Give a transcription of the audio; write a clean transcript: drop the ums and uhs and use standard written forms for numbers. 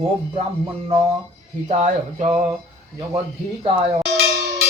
গোব্রাহ্মণ্য হিতায় চ জগদ্ধিতায়।